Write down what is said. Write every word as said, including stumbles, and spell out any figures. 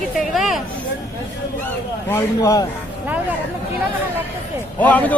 কি টেকরা? লালঘাট আপনার কিনা কেমন লাগতেছে? ও আমি তো।